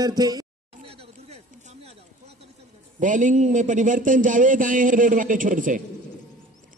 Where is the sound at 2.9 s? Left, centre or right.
Right.